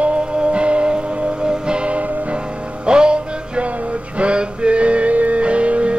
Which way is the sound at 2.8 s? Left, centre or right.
Right.